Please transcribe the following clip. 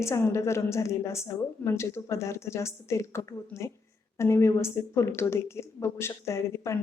चांगलं गरम झालेलं असावं, म्हणजे तो पदार्थ जास्त तेलकट होत नाही आणि व्यवस्थित फुलतो देखील. बघू शकता अगदी.